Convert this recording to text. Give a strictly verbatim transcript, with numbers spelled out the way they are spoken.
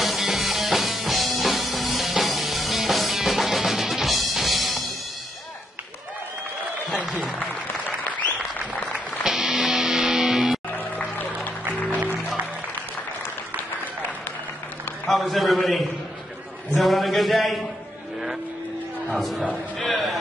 Thank you. How is everybody? Is everyone having a good day? Yeah. How's it going?